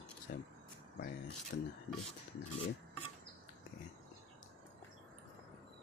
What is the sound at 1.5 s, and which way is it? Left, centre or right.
Speech, left.